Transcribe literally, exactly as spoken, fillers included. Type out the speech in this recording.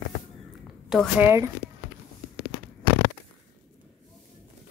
तो हेड।